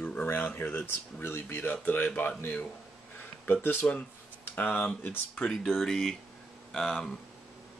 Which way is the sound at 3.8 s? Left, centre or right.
Left.